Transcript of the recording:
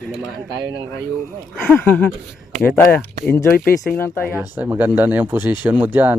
Tinamaan tayo ng rayuma eh. Okay tayo. Enjoy fishing lang tayo. Ayos tayo. Maganda na yung position mo dyan.